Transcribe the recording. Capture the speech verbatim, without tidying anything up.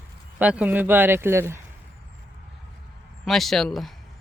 Bakın mübarekleri. Maşallah.